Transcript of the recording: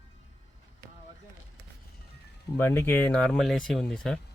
బండికి normal AC ఉంది sir.